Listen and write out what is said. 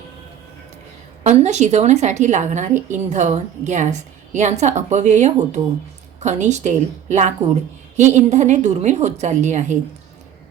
अन्न शिजवण्यासाठी लागणारे इंधन, गॅस यांचा अपव्यय होतो. खनिज तेल, लाकूड ही इंधने दुर्मिळ होत चालली आहेत.